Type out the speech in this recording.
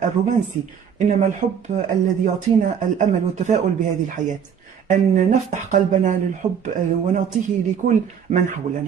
الرومانسي، إنما الحب الذي يعطينا الأمل والتفاؤل بهذه الحياة، أن نفتح قلبنا للحب ونعطيه لكل من حولنا.